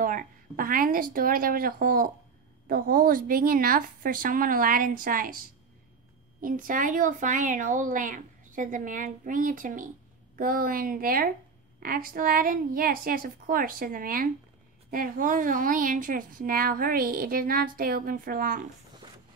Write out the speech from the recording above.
Door. Behind this door there was a hole. The hole was big enough for someone Aladdin's size. "Inside you will find an old lamp," said the man. "Bring it to me." "Go in there?" asked Aladdin. "Yes, yes, of course," said the man. "That hole is the only entrance. Now hurry, it does not stay open for long."